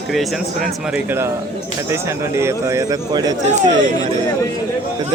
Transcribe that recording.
Creations. Friends, మరి ఇక్కడ కట్టేసినటువంటి యొక్క ఎర్ర కోడి వచ్చేసి మరి పెద్ద.